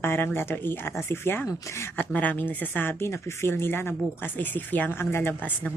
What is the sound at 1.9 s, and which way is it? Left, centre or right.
Speech, left.